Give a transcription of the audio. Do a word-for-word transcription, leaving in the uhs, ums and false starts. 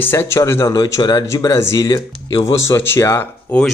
Sete horas da noite, horário de Brasília, eu vou sortear hoje.